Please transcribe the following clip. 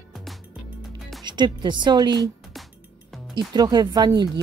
Szczyptę soli i trochę wanilii.